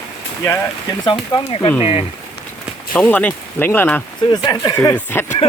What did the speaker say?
อย่ากินสองกล้องไงกันแน่ ตรงก่อนนี่เล้งแล้วนะ ซื่อสัตย์ สื่อเซ็ต